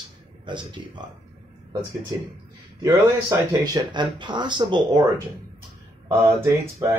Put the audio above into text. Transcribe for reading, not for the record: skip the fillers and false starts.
as a teapot. Let's continue. The earliest citation and possible origin dates back